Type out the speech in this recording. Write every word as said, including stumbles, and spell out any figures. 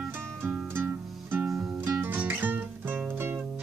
(no speech)